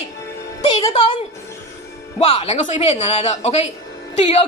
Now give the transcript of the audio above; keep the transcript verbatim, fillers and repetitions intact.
第一个灯，哇，两个碎片拿来的，OK。第二。